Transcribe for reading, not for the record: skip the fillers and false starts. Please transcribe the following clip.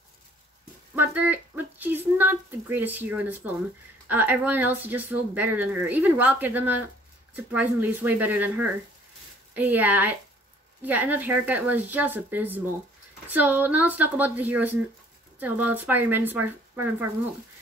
But she's not the greatest hero in this film. Everyone else is just a little better than her. Even Rocket, surprisingly, is way better than her. Yeah, and that haircut was just abysmal. So now let's talk about the heroes and about Spider-Man and Spider-Man Far From Home.